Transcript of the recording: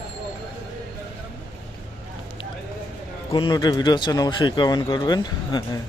কোন রুটে ভিডিও চান অবশ্যই কমেন্ট করবেন। হ্যাঁ।